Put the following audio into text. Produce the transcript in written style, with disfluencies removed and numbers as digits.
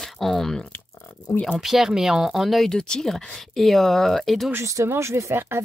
Oui, en pierre, mais en œil de tigre. Et donc justement, je vais faire